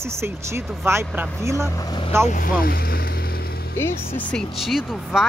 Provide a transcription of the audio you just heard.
Esse sentido vai para Vila Galvão. Esse sentido vai.